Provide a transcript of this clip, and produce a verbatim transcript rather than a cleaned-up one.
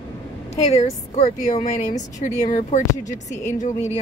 Hey there, Scorpio. My name is Trudy. I'm report you Gypsy Angel Medium.